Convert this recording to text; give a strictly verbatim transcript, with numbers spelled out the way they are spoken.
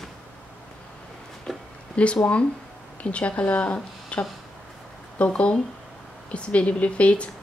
This one, you can check the job logo. It's very very fit.